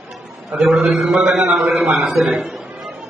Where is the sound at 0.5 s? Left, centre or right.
Centre.